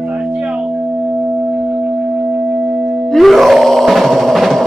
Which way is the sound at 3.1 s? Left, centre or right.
Centre.